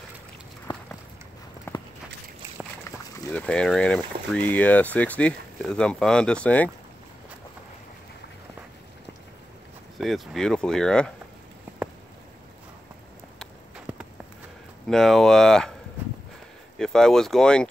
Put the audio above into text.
See the panoramic 360, as I'm fond of saying. See, it's beautiful here, huh? Now, if I was going